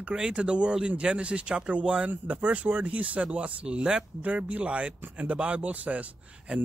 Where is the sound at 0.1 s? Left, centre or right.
Centre.